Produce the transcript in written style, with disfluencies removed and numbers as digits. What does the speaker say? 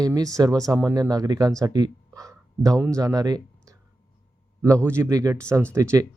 नेहमीच सर्वसामान्य नागरिकांसाठी धावून जाणारे लहुजी ब्रिगेड संस्थेचे.